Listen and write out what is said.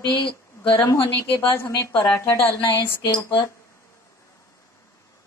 अभी गर्म होने के बाद हमें पराठा डालना है इसके ऊपर।